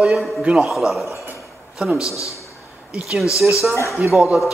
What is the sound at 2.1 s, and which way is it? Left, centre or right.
Speech, left.